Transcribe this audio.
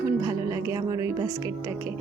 ভালো লাগে আমার ওই বাস্কেটটাকে।